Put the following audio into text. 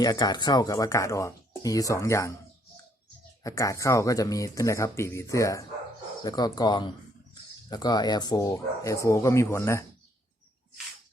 อากาศเข้ากับอากาศออกมีอยู่สองอย่าง อากาศเข้าก็จะมีตั้งแต่ครับปีกผีเสื้อ แล้วก็กรอง แล้วก็ Air 4 Air 4 ก็มีผลนะ